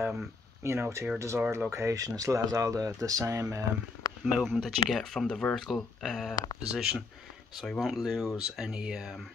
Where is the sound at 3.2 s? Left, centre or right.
Right.